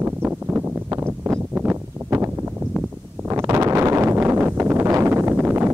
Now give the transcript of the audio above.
(no speech)